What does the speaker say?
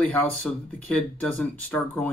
House so that the kid doesn't start growing.